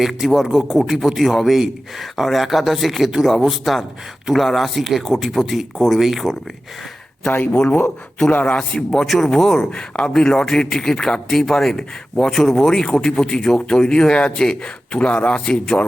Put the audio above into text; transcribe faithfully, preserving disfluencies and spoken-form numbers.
ব্যক্তিবর্গ কোটিপতি হবেই, কারণ একাদশে কেতুর অবস্থান তুলা রাশিকে কোটিপতি করবেই করবে। তাই বলবো, তুলা রাশি বছর ভোর আপনি লটারির টিকিট কাটতেই পারেন, বছর ভোরই কোটিপতি যোগ তৈরি হয়ে আছে তুলা রাশির জন্ম।